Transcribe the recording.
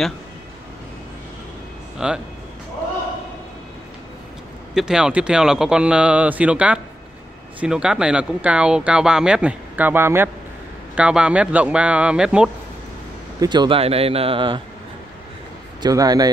Nhá. Đấy. Tiếp theo là có con Sinocat. Sinocat này là cũng cao cao 3 m này, cao 3 m, cao 3 m, rộng 3 m 1. Cái chiều dài này là chiều dài này.